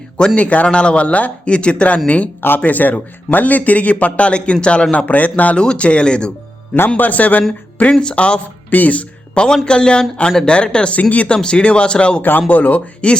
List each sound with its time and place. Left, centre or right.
0.3 s a man's voice: left
5.5 s speech: left
6.7 s a man's voice: left; by 12.2 s centre
12.5 s a man's voice: left